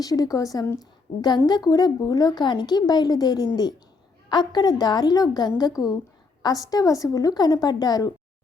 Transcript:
కోసం గంగ కూడా భూలోకానికి బయలుదేరింది. అక్కడ దారిలో గంగకు అష్టవసువులు కనపడ్డారు.